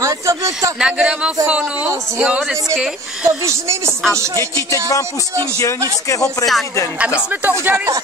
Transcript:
Na gramofonu, jo, vždycky. To víš, mým A děti, teď vám pustím dělnického prezidenta. A my jsme to udělali.